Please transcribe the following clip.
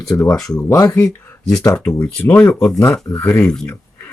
Це до вашої уваги зі стартовою ціною 1 гривня.